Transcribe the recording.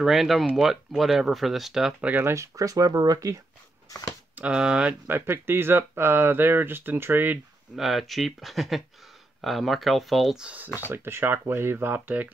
Random whatever for this stuff, but I got a nice Chris Webber rookie. I picked these up there just in trade, cheap. Markelle Fultz, just like the Shockwave optic.